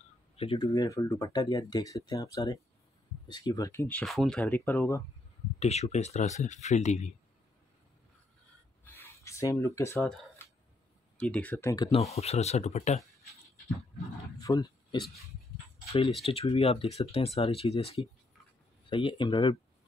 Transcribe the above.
Ready to wear full दुपट्टा दिया, देख सकते हैं आप सारे। इसकी working chiffon fabric पर होगा, टिश्यू पे इस तरह से फ्रिल दी हुई, सेम लुक के साथ। ये देख सकते हैं कितना खूबसूरत सा दुपट्टा, फुल इस फ्रिल स्टिच भी आप देख सकते हैं सारी चीज़ें इसकी सही है। एम्ब्रॉयडर्ड।